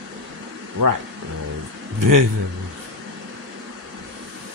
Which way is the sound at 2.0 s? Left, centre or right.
Right.